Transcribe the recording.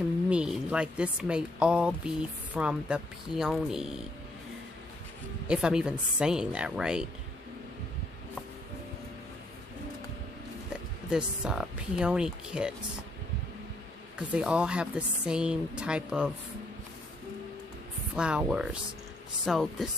To me, like this may all be from the Peony, if I'm even saying that right. This Peony kit, because they all have the same type of flowers. So this